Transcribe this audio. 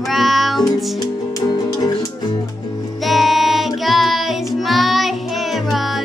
Round. There goes my hero.